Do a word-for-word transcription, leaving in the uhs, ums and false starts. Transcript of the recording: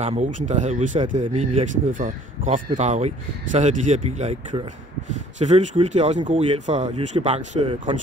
Olsen, der havde udsat min virksomhed for groft bedrageri, så havde de her biler ikke kørt. Selvfølgelig skyldte det også en god hjælp for Jyske Banks.